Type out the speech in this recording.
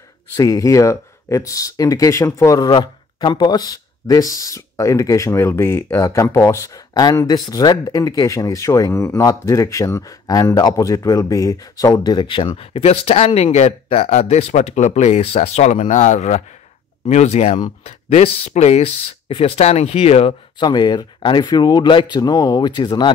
See here, it's indication for compass. This indication will be compass, and this red indication is showing north direction and opposite will be south direction. If you're standing at this particular place, Solomon R. Museum, this place, if you're standing here somewhere and if you would like to know which is the north